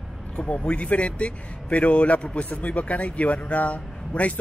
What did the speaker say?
Como muy diferente, pero la propuesta es muy bacana y llevan una historia.